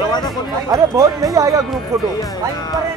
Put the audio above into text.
अरे बहुत नहीं आएगा ग्रुप फोटो।